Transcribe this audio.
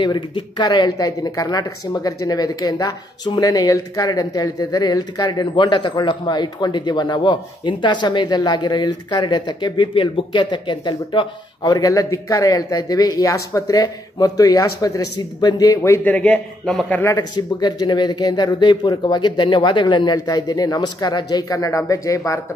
ಇವರಿಗೆ ಧಿಕ್ಕಾರ ಹೇಳ್ತಾ ಇದ್ದೀನಿ ಕರ್ನಾಟಕ ಸಿಂಹಗರ್ಜನೆ ವೇದಿಕೆಯಿಂದ. ಸುಮ್ಮನೆ ಹೆಲ್ತ್ ಕಾರ್ಡ್ ಅಂತ ಹೇಳ್ತಿದ್ದಾರೆ, ಹೆಲ್ತ್ ಕಾರ್ಡ್ ಏನು ಬೋಂಡ ತಗೊಳ್ಳೋಕೆ ಇಟ್ಕೊಂಡಿದ್ದೀವ ನಾವು? ಇಂಥ ಸಮಯದಲ್ಲಾಗಿರೋ ಹೆಲ್ತ್ ಕಾರ್ಡ್ ಎತ್ತಕ್ಕೆ, BPL book ಎತ್ತಕ್ಕೆ ಅಂತ ಹೇಳ್ಬಿಟ್ಟು ಅವರಿಗೆಲ್ಲ ಧಿಕ್ಕಾರ ಹೇಳ್ತಾ ಇದ್ದೀವಿ. ಈ ಆಸ್ಪತ್ರೆ ಮತ್ತು ಈ ಆಸ್ಪತ್ರೆ ಸಿಬ್ಬಂದಿ ವೈದ್ಯರಿಗೆ ನಮ್ಮ ಕರ್ನಾಟಕ ಸಿಂಹಗರ್ಜನೆ ವೇದಿಕೆಯಿಂದ ಹೃದಯಪೂರ್ವಕವಾಗಿ ಧನ್ಯವಾದಗಳನ್ನು ಹೇಳ್ತಾ ಇದ್ದೀನಿ. ನಮಸ್ಕಾರ. ಜೈ ಕನ್ನಡಾಂಬೆ, ಜೈ ಭಾರತ.